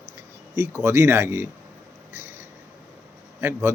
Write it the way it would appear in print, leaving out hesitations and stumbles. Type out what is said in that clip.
এই কদিন আগে এক।